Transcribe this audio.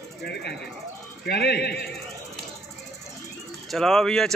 प्यारे कहाँ गए? प्यारे। चलाओ भैया।